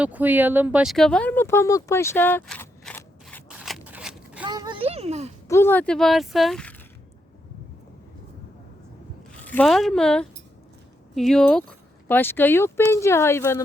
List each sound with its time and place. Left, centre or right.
0.0 s a sound: centre
4.4 s a child's voice: centre
5.5 s speech: centre
9.3 s speech: centre